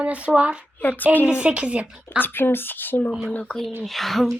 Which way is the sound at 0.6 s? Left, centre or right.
Left.